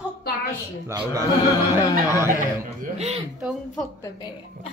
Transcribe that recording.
嗱，好緊要係 I am。 Don't poke the bear。